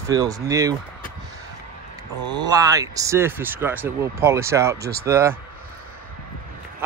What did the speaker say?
Feels new. A light surface scratch that we'll polish out just there.